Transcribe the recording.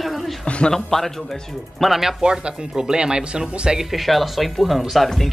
Jogando o jogo. Ela não para de jogar esse jogo. Mano, a minha porta tá com um problema, aí você não consegue fechar ela só empurrando, sabe? Você tem